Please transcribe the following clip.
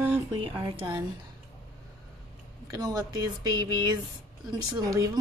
We are done. I'm gonna let these babies, I'm just gonna leave them.